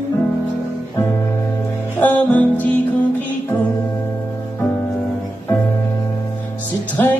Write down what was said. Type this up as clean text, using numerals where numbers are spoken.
Comme un petit coquelicot, c'est très.